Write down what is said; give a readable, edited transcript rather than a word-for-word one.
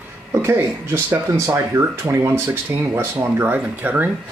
Okay, just stepped inside here at 2116 Westlawn Drive in Kettering.